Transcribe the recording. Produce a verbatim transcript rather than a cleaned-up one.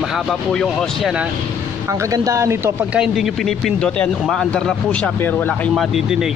Mahaba po yung hose niya na. Ang kagandahan nito, pagka hindi nyo pinipindot, ayan, umaandar na po siya pero wala kayong madidinig.